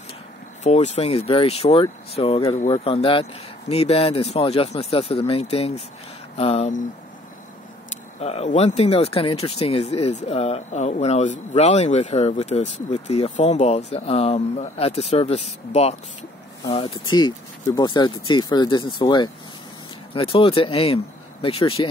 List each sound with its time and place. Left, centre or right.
0.7 s speech: left
8.2 s speech: left